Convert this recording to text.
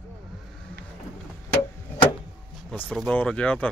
Пострадал радиатор.